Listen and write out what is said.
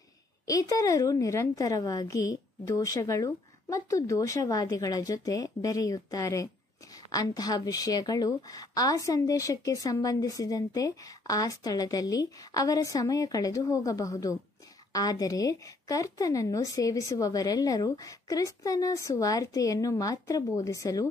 ಇತರರು ನಿರಂತರವಾಗಿ ದೋಷಗಳು ಮತ್ತು ದೋಷವಾದಿಗಳ ಜೊತೆ ಬೆರೆಯುತ್ತಾರೆ. ಅಂತಹ ವಿಷಯಗಳು ಆ ಸಂದೇಶಕ್ಕೆ ಸಂಬಂಧಿಸಿದಂತೆ ಆ ಸ್ಥಳದಲ್ಲಿ ಅವರ ಸಮಯ ಕಳೆದು ಹೋಗಬಹುದು. ಆದರೆ ಕರ್ತನನ್ನು ಸೇವಿಸುವವರೆಲ್ಲರೂ ಕ್ರಿಸ್ತನ ಸುವಾರ್ತೆಯನ್ನು ಮಾತ್ರ ಬೋಧಿಸಲು.